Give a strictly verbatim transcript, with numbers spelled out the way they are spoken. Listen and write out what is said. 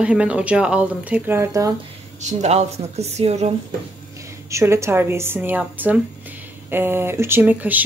Hemen ocağa aldım tekrardan. Şimdi altını kısıyorum. Şöyle terbiyesini yaptım. üç yemek kaşığı.